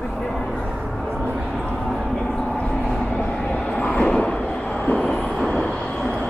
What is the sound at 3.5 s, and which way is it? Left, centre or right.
Vehicle, centre.